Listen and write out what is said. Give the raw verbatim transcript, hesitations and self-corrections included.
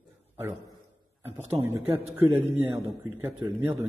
Alors, important, il ne capte que la lumière, donc il capte la lumière de